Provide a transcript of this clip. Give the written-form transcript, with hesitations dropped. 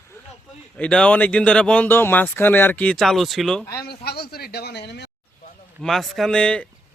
এটা অনেক দিন ধরে বন্ধ, মাঝখানে আর কি চালু ছিল, মাঝখানে।